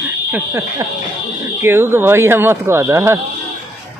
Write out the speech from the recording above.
केहू के भैया मत कह द।